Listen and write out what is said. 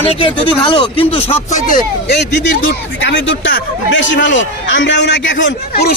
অনেকের দুধই ভালো, কিন্তু সবচাইতে এই দিদির দুধ, গাভীর দুধটা বেশি ভালো। আমরা ওনাকে এখন পুরস্কার।